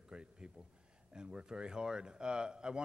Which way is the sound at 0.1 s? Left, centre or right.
Centre.